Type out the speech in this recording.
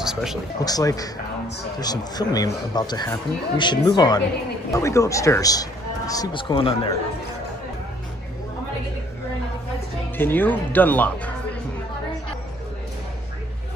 Especially. Looks like there's some filming about to happen. We should move on. Why don't we go upstairs? See what's going on there. Pigneau Dunlop.